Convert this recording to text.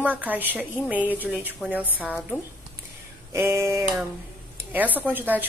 Uma caixa e meia de leite condensado. Essa quantidade